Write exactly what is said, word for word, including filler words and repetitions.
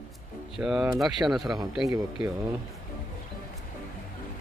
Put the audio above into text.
자, 낚시하는 사람 한번 당겨 볼게요.